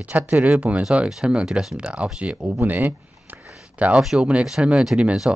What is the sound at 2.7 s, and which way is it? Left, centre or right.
Speech, right.